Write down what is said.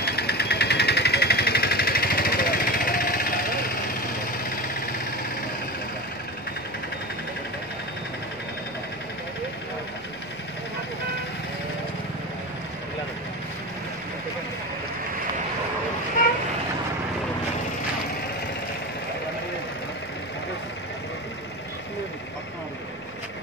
(no speech)